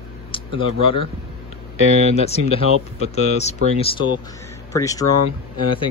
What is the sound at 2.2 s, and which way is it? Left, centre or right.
Speech, centre.